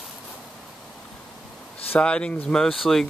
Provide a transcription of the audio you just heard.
Siding's mostly